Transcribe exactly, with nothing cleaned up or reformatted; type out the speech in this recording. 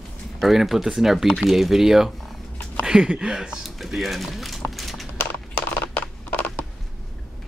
Are we gonna put this in our B P A video? Yes, at the end.